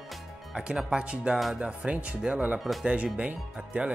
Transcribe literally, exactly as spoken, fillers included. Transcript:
Aqui na parte da, da frente dela, ela protege bem a tela.